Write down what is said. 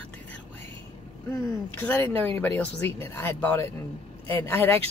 I threw that away. Because I didn't know anybody else was eating it. I had bought it and I had actually